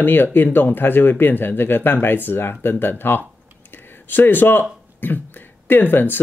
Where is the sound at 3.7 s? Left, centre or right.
Left.